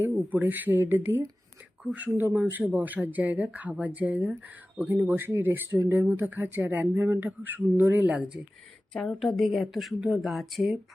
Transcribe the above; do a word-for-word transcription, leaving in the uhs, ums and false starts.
উপরে শেড দিয়ে খুব সুন্দর মানুষের বসার জায়গা, খাবার জায়গা। ওখানে বসে রেস্টুরেন্টের মতো খাচ্ছে। আর এনভায়রনমেন্টটা খুব সুন্দরই লাগছে। চারোটা দিক এত সুন্দর গাছে।